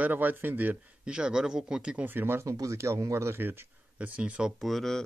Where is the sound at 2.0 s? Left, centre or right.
Right.